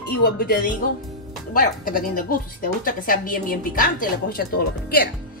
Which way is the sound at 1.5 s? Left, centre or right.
Left.